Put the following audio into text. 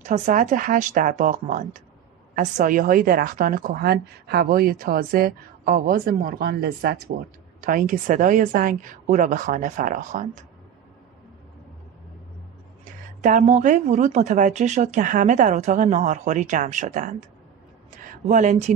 تا ساعت 8 در باغ ماند. از سایه‌های درختان کهن، هوای تازه، آواز مرغان لذت برد تا اینکه صدای زنگ او را به خانه فراخواند. در موقع ورود متوجه شد که همه در اتاق ناهارخوری جمع شدند. والنتینو.